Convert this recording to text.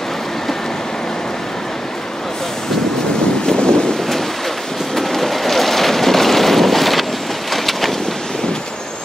(no speech)